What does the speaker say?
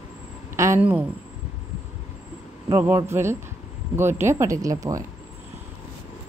And move. Robot will go to a particular point.